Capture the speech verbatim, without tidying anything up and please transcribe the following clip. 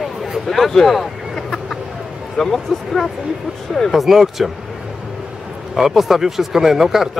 Dobrze, dobrze. Za mocno skraca, niepotrzebnie. Paznokciem. Ale postawił wszystko na jedną kartę.